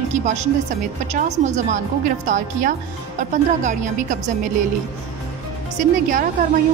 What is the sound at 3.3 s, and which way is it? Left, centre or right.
Speech, right.